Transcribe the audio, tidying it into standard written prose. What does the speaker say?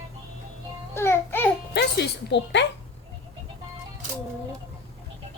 뺄 수 있어? 못 빼?